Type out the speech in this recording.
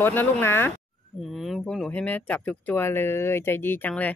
รถนะลูกนะ พวกหนูให้แม่จับทุกตัวเลย ใจดีจังเลย